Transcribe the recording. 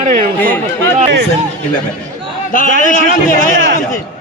Hossain 11।